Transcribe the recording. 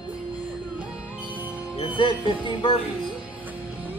That's it, 15 burpees.